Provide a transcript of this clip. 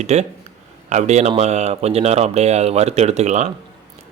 அப்படியே நம்ம கொஞ்ச நேரம் அப்படியே அதை வறுத்து எடுத்துக்கலாம்.